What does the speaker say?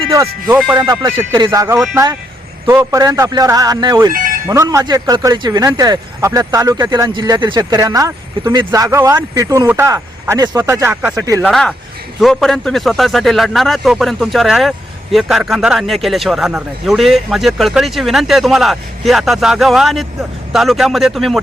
दिवस जोपर्यंत आपला शेतकरी जागा होत नाही तोपर्यंत आपल्यावर हा अन्याय होईल. म्हणून माझी एक कळकळीची विनंती आहे आपल्या तालुक्यातील आणि जिल्ह्यातील शेतकऱ्यांना की तुम्ही जागा व्हा आणि पेटून उठा आणि स्वतःच्या हक्कासाठी लढा. जोपर्यंत तुम्ही स्वतःसाठी लढणार नाही तोपर्यंत तुमच्यावर हे कारखानदार अन्याय केल्याशिवाय राहणार नाही. एवढी माझी कळकळीची विनंती आहे तुम्हाला की आता जागा व्हा आणि तालुक्यामध्ये तुम्ही.